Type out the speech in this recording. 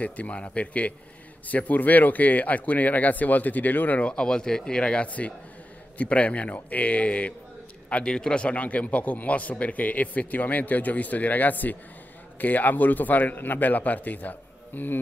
Settimana, perché sia pur vero che alcuni ragazzi a volte ti deludono, a volte i ragazzi ti premiano e addirittura sono anche un po' commosso perché effettivamente oggi ho visto dei ragazzi che hanno voluto fare una bella partita.